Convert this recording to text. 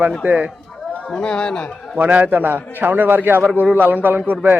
কোরবানিতে? মনে হয় না। মনে হয় তো না। সামনের বার কি আবার গরু লালন পালন করবে?